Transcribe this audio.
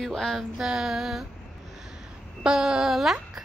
Of the black.